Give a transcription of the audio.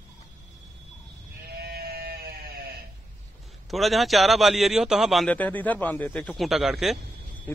थोड़ा जहाँ चारा वाली एरिया हो तो वहाँ बांध देते हैं, इधर बांध देते हैं एक खूंटा गाड़ के।